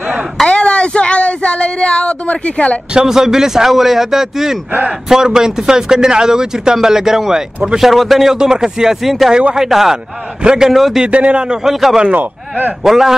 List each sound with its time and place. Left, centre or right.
0.5 s a sound: left
3.1 s a man's voice: centre
8.4 s speech: centre
10.4 s a man's voice: centre
10.7 s a man's voice: centre
11.1 s a man's voice: right
11.4 s a man's voice: centre
11.7 s a man's voice: centre
12.1 s speech: right
12.8 s speech: centre